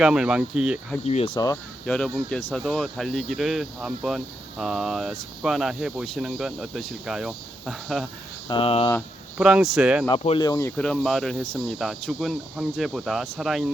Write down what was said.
감을 만끽하기 위해서 여러분께서도 달리기를 한번 습관화해 보시는 건 어떠실까요? 프랑스의 나폴레옹이 그런 말을 했습니다. 죽은 황제보다 살아있는